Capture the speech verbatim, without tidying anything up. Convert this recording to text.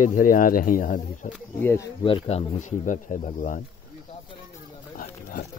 धीरे आ रहे हैं यहाँ भी सब। ये सुअर का मुसीबत है भगवान।